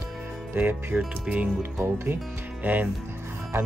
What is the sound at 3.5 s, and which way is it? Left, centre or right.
Speech, right.